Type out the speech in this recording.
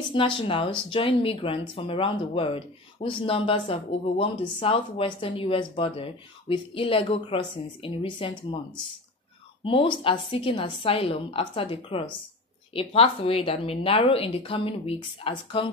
Nationals join migrants from around the world whose numbers have overwhelmed the southwestern U.S. border with illegal crossings in recent months. Most are seeking asylum after they cross, a pathway that may narrow in the coming weeks as Congress.